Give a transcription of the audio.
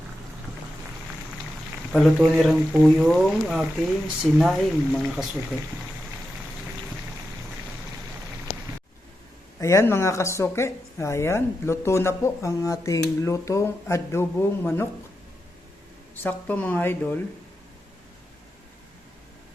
Paluto ni rin po yung aking sinaing, mga kasuke. Ayan mga kasuke, ayan, luto na po ang ating lutong adobong manok. Sakto mga idol.